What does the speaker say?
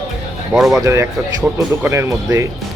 বড় বাজারের একটা ছোট দোকানের মধ্যে।